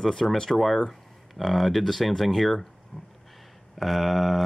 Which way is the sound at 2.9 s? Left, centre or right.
Left.